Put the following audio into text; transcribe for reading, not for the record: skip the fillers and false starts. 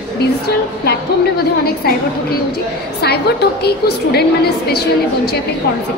Digital ପ୍ଲାଟଫର୍ମରେ ମଧ୍ୟ ଅନେକ ସାଇବର ଠକେଇ ହେଉଛି। ସାଇବର ଠକେଇକୁ ଷ୍ଟୁଡେଣ୍ଟ ମାନେ ସ୍ପେଶିଆଲି ବଞ୍ଚିବା ପାଇଁ କ'ଣ?